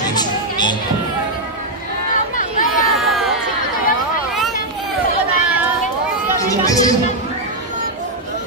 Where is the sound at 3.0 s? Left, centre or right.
Centre.